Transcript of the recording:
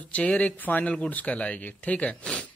Chair एक final goods कहलाएगी, ठीक है।